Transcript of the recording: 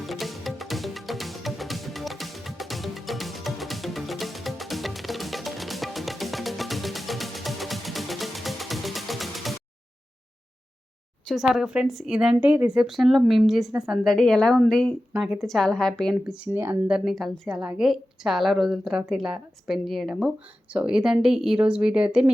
చూసారుగా ఫ్రెండ్స్, ఇదంటే రిసెప్షన్లో మేము చేసిన సందడి ఎలా ఉంది? నాకైతే చాలా హ్యాపీ అనిపించింది అందరినీ కలిసి, అలాగే చాలా రోజుల తర్వాత ఇలా స్పెండ్ చేయడము. సో ఇదండి ఈరోజు వీడియో అయితే.